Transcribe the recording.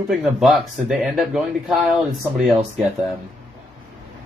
The Bucs, did they end up going to Kyle? Or did somebody else get them?